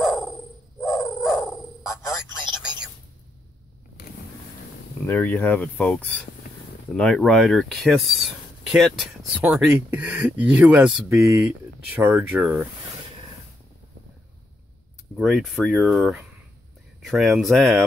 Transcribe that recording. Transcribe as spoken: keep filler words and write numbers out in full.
I'm very pleased to meet you. And there you have it, folks. The NiteRider Kiss Kit, sorry, U S B charger. Great for your Trans Am.